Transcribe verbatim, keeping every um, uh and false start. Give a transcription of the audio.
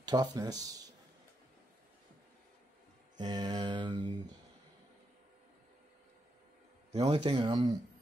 Toughness. And the only thing that I'm